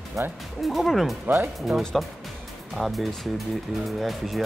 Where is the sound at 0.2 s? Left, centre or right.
Right.